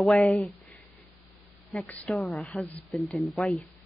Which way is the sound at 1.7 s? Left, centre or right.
Centre.